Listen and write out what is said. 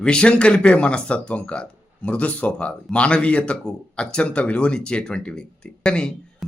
విషం కలిపే మనస్తత్వం కాదు, మృదు స్వభావి, మానవీయతకు అత్యంత విలువనిచ్చేటువంటి వ్యక్తి. కానీ